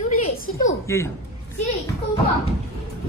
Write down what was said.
Boleh, situ. Ya. Sini, ikut rumah.